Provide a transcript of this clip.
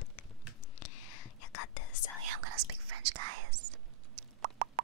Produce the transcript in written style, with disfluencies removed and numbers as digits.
You got this. So yeah, I'm gonna speak French, guys.